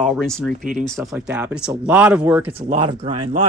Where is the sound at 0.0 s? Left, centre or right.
Centre.